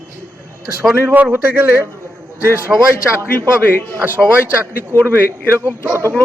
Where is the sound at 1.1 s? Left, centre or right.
Right.